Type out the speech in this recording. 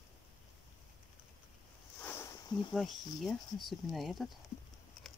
Неплохие, особенно этот.